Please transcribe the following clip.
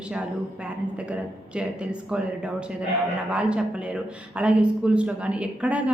విషయాలు పేరెంట్స్ దగ్గర తెలుసుకోలేరు. డౌట్స్ ఏదైనా ఉన్నా వాళ్ళు చెప్పలేరు. అలాగే స్కూల్స్లో కానీ ఎక్కడ.